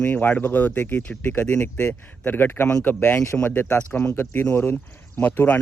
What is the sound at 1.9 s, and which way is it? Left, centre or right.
Speech, left.